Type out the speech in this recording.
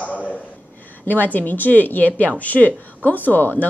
另外，简明志也表示，公所能。